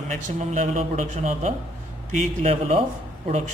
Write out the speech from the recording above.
Maximum level of production or the peak level of production.